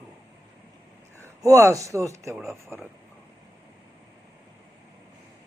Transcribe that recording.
हो, असतोच तेवढा फरक.